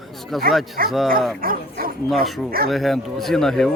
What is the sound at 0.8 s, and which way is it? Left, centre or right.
Speech, right.